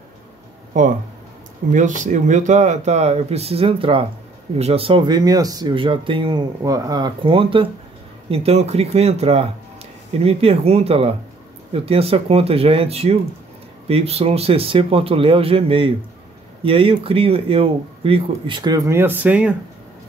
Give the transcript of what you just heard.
Ó, o meu tá, eu preciso entrar. Eu já salvei eu já tenho a conta, então eu clico em entrar. Ele me pergunta lá, eu tenho essa conta já é antigo, pycc.leo.gmail. E aí eu clico, escrevo minha senha.